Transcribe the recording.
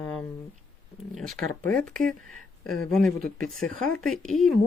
шкарпетки, вони будуть підсихати і